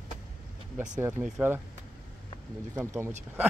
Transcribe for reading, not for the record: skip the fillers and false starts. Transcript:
Beszélhetnék vele. Mondjuk nem tudom, hogy.